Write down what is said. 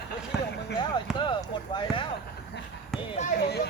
พื้นที่ของมึงแล้วไอ้เตอร์หมดไวแล้ว นี่